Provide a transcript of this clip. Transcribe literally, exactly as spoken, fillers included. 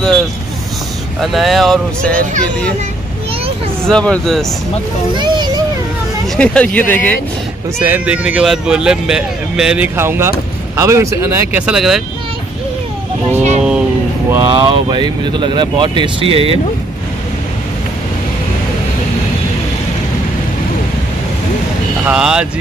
अनाया और हुसैन के लिए ज़बरदस्त। ये देखें, हुसैन देखने के बाद बोल रहे मैं मैं नहीं खाऊंगा। हाँ भाई हुसैन, अनाया कैसा लग रहा है? ओ वाह भाई, मुझे तो लग रहा है बहुत टेस्टी है ये। हाँ जी।